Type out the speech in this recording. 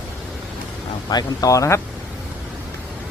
ไปกันต่อนะครับ